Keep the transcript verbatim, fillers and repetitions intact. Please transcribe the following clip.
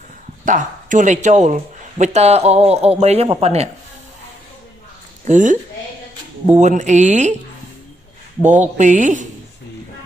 តោះជួសលេខចូល vector O O B ហ្នឹងប៉ុណ្ណេះគឺ បួន E បូកពីរ។